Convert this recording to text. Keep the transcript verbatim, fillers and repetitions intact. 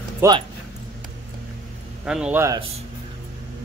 But nonetheless,